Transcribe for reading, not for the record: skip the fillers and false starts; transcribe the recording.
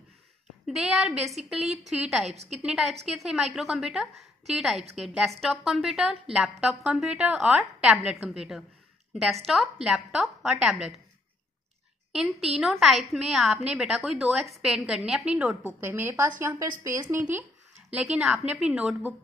They are basically three types. कितने types के थे micro computer? Three types के, desktop computer, laptop computer और tablet computer. Desktop, laptop और टैबलेट। इन तीनों टाइप में आपने बेटा कोई दो एक्सप्लेन करने अपनी नोटबुक पे। मेरे पास यहाँ पर स्पेस नहीं थी, लेकिन आपने अपनी नोटबुक।